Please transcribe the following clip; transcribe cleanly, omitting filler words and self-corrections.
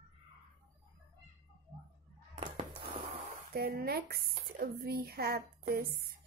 Then next we have this.